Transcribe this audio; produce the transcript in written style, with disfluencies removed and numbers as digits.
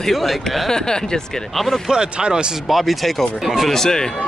Like, I'm just kidding. I'm going to put a title. This is Bobby Takeover. I'm finna say.